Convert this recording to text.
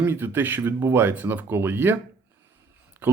Те, що відбувається навколо, є.